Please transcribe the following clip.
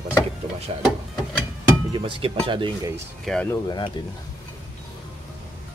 Masikip to masyado. Medyo masikip masyado yun guys. Kaya luwagan natin.